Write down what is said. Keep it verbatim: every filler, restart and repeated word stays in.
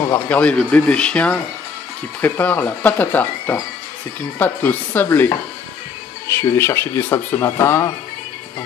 On va regarder le bébé chien qui prépare la pâte à tarte. C'est une pâte sablée. Je suis allé chercher du sable ce matin.